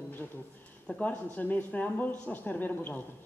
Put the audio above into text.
A tu. D'acord? Sense més preàmbuls, Esther Vera amb vosaltres.